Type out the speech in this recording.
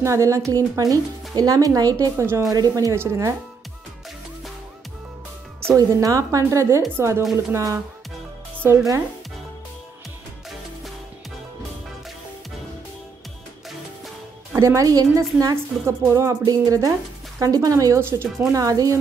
அதெல்லாம் க்ளீன் பண்ணி எல்லாமே நைட்டே கொஞ்சம் ரெடி பண்ணி வச்சுடுங்க. ஸோ இது நான் பண்ணுறது. ஸோ அது உங்களுக்கு நான் சொல்கிறேன். அதே மாதிரி என்ன ஸ்நாக்ஸ் கொடுக்க போகிறோம் அப்படிங்கிறத கண்டிப்பாக நம்ம யோசிச்சு வச்சுப்போம். நான் அதையும்.